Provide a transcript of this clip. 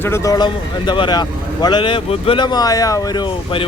സംബന്ധിച്ചിടത്തോളം എന്താ പറയുക, വളരെ വിപുലമായ ഒരു പരിപാടി.